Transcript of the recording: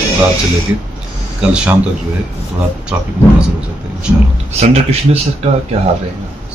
रात से लेके कल शाम तक जो है थोड़ा ट्रैफिक मुतासर हो सकता है इंशाअल्लाह। सेंट्रल कश्मीर सर का क्या हाल रहेगा?